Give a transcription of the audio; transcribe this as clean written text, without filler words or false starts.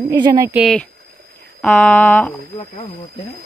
Ít cho nó kì.